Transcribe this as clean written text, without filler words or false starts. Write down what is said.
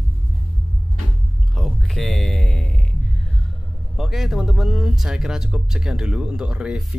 Oke teman-teman, saya kira cukup sekian dulu untuk review.